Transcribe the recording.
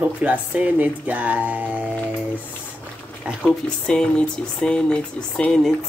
Hope you are seeing it, guys. I hope you're seeing it, you're seeing it, you're seeing it.